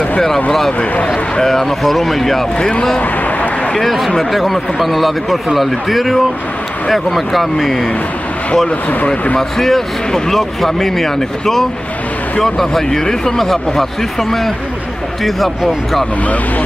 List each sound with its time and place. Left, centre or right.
0.5 s speech: centre
0.7 s speech: left
1.1 s speech: centre
2.6 s speech: centre
3.0 s a sound: left
3.7 s speech: centre
8.6 s speech: left
9.4 s speech: centre
15.2 s speech: centre